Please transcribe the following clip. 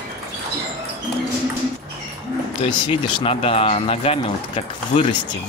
То есть, видишь, надо ногами вот как вырасти.